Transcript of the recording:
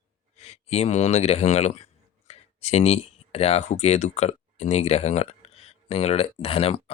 ഈ മൂന്ന് ഗ്രഹങ്ങളും, ശനി, രാഹു, കേതുക്കൾ എന്നീ ഗ്രഹങ്ങൾ നിങ്ങളുടെ ധനം.